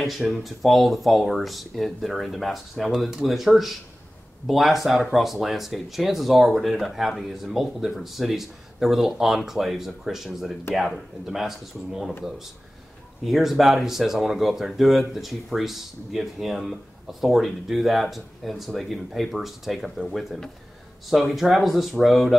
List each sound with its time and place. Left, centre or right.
0.0 s speech: centre
13.2 s speech: centre